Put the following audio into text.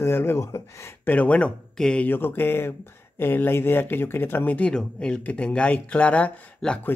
Desde luego. Pero bueno, que yo creo que es la idea que yo quería transmitiros, el que tengáis claras las cuestiones.